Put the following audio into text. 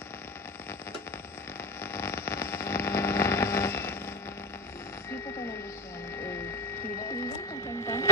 People don't understand is que les gens ne comprennent pas.